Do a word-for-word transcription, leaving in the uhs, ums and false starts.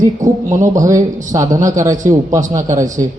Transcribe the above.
खूप मनोभावे साधना करायचे, उपासना करायचे.